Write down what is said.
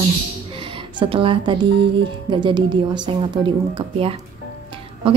Setelah tadi nggak jadi dioseng atau diungkep ya. Oke.